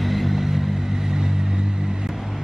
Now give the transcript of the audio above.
(no speech)